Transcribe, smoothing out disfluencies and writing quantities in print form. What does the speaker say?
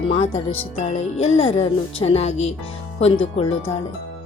ಮಾತಾಡಿಸುತ್ತಾಳೆ, ಎಲ್ಲರನ್ನು ಚೆನ್ನಾಗಿ ಹೊಂದಿಕೊಳ್ಳುತ್ತಾಳೆ.